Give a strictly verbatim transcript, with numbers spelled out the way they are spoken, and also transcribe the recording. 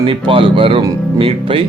மன்னிப்பால் வரும் மீட்பை.